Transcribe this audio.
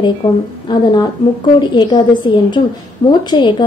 கிடைக்கும். அதனால் முக்கோடி ஏகாதசி என்றும் மோட்ச